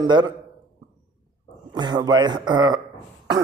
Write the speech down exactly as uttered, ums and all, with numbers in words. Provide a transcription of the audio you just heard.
अंदर।